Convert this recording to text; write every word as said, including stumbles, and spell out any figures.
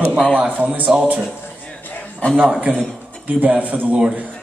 Put my life on this altar. I'm not gonna do bad for the Lord.